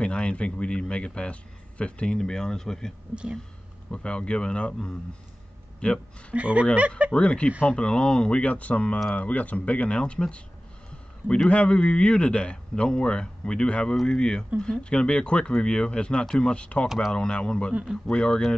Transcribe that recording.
I didn't think we'd even make it past 15, to be honest with you. Yeah. Without giving up. And yep. Well, we're gonna keep pumping along. We got some big announcements. We do have a review today. Don't worry. We do have a review. It's going to be a quick review. It's not too much to talk about on that one, but we are going to